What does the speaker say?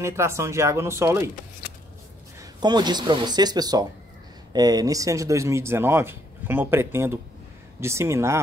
Penetração de água no solo aí. Como eu disse para vocês, pessoal, nesse ano de 2019, como eu pretendo disseminar